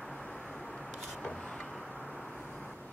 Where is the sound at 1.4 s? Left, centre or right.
Centre.